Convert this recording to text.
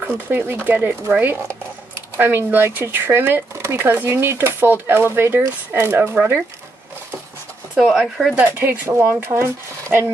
Completely get it right. I mean, like to trim it, because you need to fold elevators and a rudder. So I've heard that takes a long time, and